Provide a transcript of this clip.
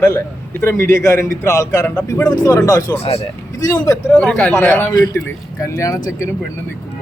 അല്ലേ? ഇത്ര മീഡിയക്കാരുണ്ട്, ഇത്ര ആൾക്കാരുണ്ട്. അപ്പൊ ഇവിടെ വെച്ച് പറയേണ്ട ആവശ്യമുണ്ടോ? ഇതിനു മുമ്പ് എത്ര ഒരു കല്യാണ വീട്ടില് കല്യാണ ചെക്കനും പെണ്ണും നിൽക്കുമ്പോ.